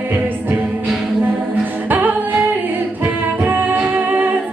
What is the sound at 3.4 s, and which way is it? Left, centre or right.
Music, right.